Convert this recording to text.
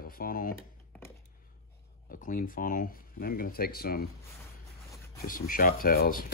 A funnel, a clean funnel, and I'm gonna take just some shop towels.